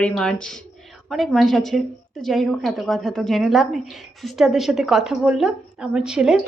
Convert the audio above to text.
March, অনেক মাস আছে। তো যাই হোক, এত কথা তো জেনে লাভ নেই। সিস্টারদের সাথে কথা বললো আমার ছেলে।